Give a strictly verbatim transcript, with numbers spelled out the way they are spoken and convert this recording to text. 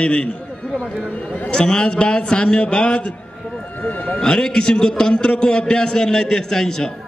चाहिँदैन। समाजवाद, साम्यवाद, हरेक किसिमको तन्त्रको अभ्यास गर्नलाई देश चाहिन्छ।